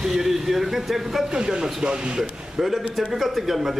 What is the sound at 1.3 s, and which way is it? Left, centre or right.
Speech, centre.